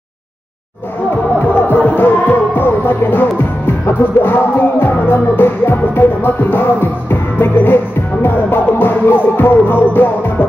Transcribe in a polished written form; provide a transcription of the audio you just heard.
I cruise behind me, now I'm no busy, I'm just paying my money. Making hits, I'm not about the money, it's a cold, hold on. I'm